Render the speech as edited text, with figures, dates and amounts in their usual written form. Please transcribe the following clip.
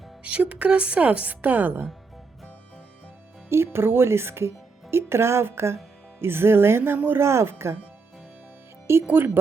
щоб краса встала. І проліски, і травка, і зелена муравка, і кульбабка.